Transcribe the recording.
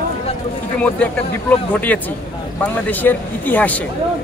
ইতিমধ্যে একটা বিপ্লব ঘটিয়েছি বাংলাদেশের ইতিহাসে।